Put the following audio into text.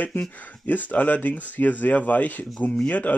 Ist allerdings hier sehr weich gummiert.